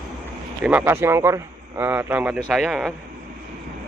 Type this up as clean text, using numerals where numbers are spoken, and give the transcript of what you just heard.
Terima kasih Mangkor telah membantu saya.